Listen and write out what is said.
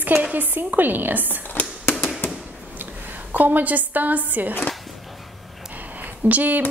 Risquei aqui 5 linhas, com uma distância de